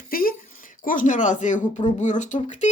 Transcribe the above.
Кожен раз я його пробую розтовкти.